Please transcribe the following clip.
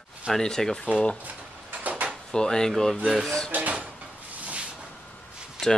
I need to take a full angle of this.